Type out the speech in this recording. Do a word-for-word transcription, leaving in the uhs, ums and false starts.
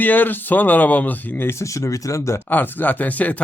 Diğer son arabamız, neyse şunu bitirelim de artık zaten S T.